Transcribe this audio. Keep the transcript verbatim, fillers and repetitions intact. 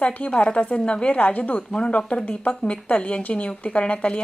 साठी भारताचे नवे राजदूत म्हणून डॉक्टर दीपक मित्तल यांची नियुक्ती करण्यात आली.